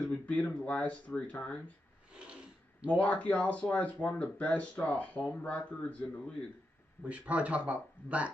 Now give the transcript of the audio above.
We beat them the last 3 times. Milwaukee also has one of the best home records in the league. We should probably talk about that.